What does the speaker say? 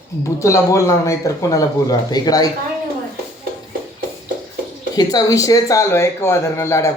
तुला बोलणार नाही तर कोणाला बोलू आता? इकडं ऐक. काय नाही मला. हिचा विषय चालू आहे कवा धरणं लाड्या.